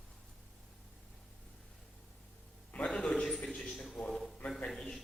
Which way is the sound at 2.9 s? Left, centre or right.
Centre.